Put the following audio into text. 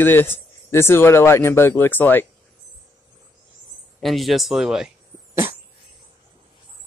This. This is what a lightning bug looks like. And he just flew away.